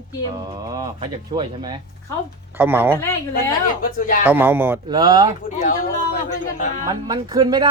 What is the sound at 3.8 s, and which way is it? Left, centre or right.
Speech, left.